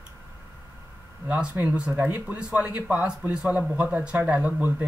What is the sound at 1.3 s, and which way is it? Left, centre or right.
Speech, centre.